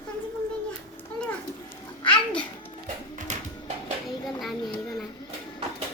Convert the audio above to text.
전지공댕이야, 빨리 와. 안 돼. 아, 이건 아니야, 이건 아니야.